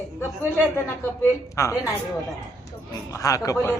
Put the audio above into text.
कपिल येते ना कपिल, ते नाही ठेवत आहे. हा, कपल.